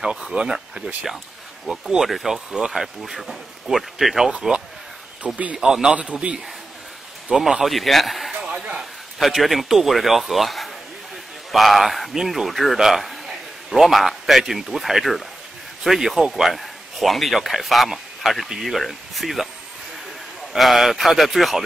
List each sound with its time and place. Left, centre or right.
0.2 s speech: centre
2.0 s speech: centre
4.3 s speech: centre
5.6 s speech: centre
7.2 s a man's voice: centre
20.5 s speech: centre